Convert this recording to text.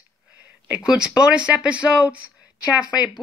Includes bonus episodes, Cafe.